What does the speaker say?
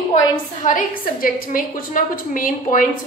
Points हर एक subject में कुछ ना कुछ मेन पॉइंट्स।